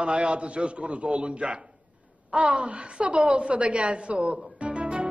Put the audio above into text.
Hayatı söz konusu olunca. Ah, sabah olsa da gelse oğlum.